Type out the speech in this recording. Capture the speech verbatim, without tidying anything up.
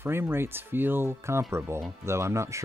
Frame rates feel comparable, though I'm not sure.